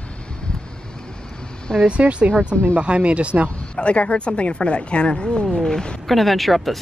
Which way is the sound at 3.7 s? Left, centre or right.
Left.